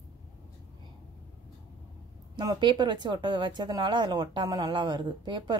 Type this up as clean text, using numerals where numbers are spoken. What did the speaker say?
நம்ம பேப்பர் வச்சு ஒட்ட வச்சதுனால அதில் ஒட்டாமல் நல்லா வருது. பேப்பர்.